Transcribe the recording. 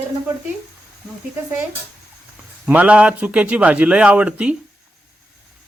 पडती मग ती कसं आहे. मला चुक्याची भाजी लय आवडती.